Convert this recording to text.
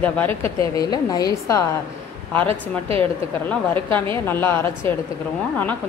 இதை வறுக்க தேவையில்லை, நைஸாக அரைச்சி மட்டும் எடுத்துக்கிறலாம். வறுக்காமையே நல்லா அரைச்சி எடுத்துக்கிடுவோம். ஆனால் கொஞ்சம்.